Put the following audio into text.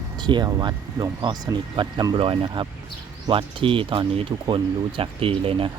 เที่ยววัดหลวงพ่อสนิทวัดลำลอยนะครับ วัดที่ตอนนี้ทุกคนรู้จักดีเลยนะ